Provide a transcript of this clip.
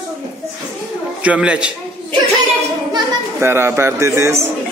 Gömlək. Köynək. Bərabər dediniz.